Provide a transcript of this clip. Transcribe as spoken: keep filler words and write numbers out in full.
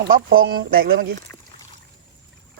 ปั๊บฟองแตกเลยเมื่อกี้